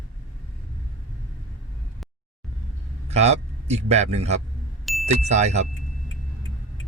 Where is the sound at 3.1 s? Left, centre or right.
Centre.